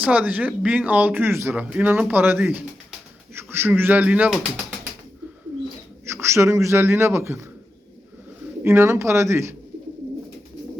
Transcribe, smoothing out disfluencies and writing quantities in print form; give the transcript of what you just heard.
Sadece 1600 lira. İnanın para değil. Şu kuşun güzelliğine bakın. Şu kuşların güzelliğine bakın. İnanın para değil.